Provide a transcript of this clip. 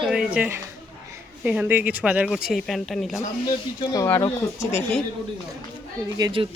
তো এই যে এখান থেকে কিছু বাজার করছি, এই প্যান্টটা নিলাম। তো আরও খুঁজছি দেখি। এদিকে জুতো।